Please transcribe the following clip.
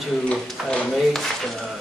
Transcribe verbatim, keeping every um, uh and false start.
To item eight, uh,